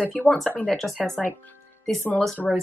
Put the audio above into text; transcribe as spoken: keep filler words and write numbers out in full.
If you want something that just has like the smallest rose